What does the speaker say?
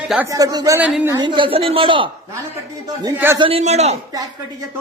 Tax ಕಟ್ಟಿದ್ಮೇಲೆ ನಿನ್ ಕೆಲಸ ನೀನ್ ಮಾಡು. ನಾನು ಕಟ್ತೀನಿ. ನಿನ್ ಕೆಲಸ ನೀನ್ ಮಾಡು. ಟ್ಯಾಕ್ಸ್ ಕಟ್ಟಿದ್ಯಾ?